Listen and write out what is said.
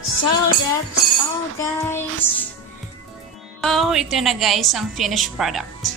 So, that's all, guys. So, ito na guys ang finished product.